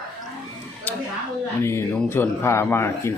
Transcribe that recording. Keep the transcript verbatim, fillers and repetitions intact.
วันนี้ลุงชวนพามากิน